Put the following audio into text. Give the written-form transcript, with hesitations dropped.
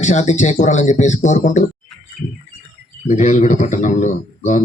శాంతి చేకూరాలని చెప్పేసి కోరుకుంటూ. మిర్యాలగూడ పట్టణంలో.